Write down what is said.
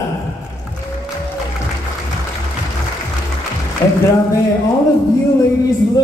And grabe, all of you ladies look